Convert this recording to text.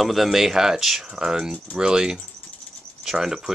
Some of them may hatch. I'm really trying to push.